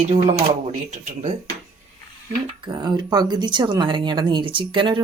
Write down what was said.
എരിവുള്ള മുളക് പൊടി ഇട്ടിട്ടുണ്ട്. ഒരു പകുതി ചെറുനാരങ്ങയുടെ നീര്. ചിക്കൻ ഒരു